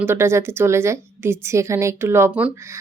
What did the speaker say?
গন্ধটা যাতে চলে যায়। দিচ্ছি এখানে একটু লবণ।